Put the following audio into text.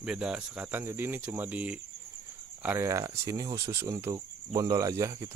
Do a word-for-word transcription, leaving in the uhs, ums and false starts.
Beda sekatan. Jadi ini cuma di area sini khusus untuk bondol aja gitu.